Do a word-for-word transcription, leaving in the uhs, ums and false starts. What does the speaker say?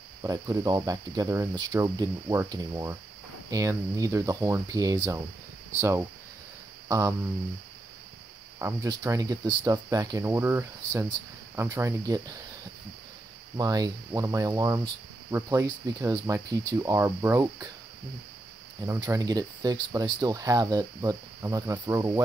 But I put it all back together and the strobe didn't work anymore, and neither the horn piezone. So, um, I'm just trying to get this stuff back in order since I'm trying to get my one of my alarms replaced because my P two R broke, and I'm trying to get it fixed, but I still have it, but I'm not gonna throw it away.